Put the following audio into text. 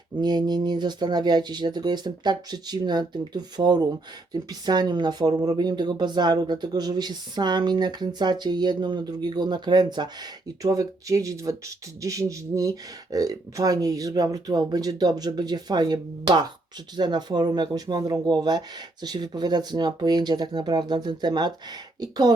Nie, nie, nie zastanawiajcie się, dlatego jestem tak przeciwna tym forum, tym pisaniem na forum, robieniem tego bazaru, dlatego że wy się sami nakręcacie, jedną na drugiego nakręca i człowiek siedzi 10 dni, fajnie, zrobiłam rytuał, będzie dobrze, będzie fajnie, bach, przeczyta na forum jakąś mądrą głowę, co się wypowiada, co nie ma pojęcia tak naprawdę na ten temat i koniec.